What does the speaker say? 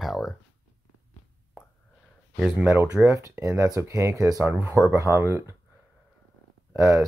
Power. Here's Metal Drift, and that's okay because it's on Roar Bahamut.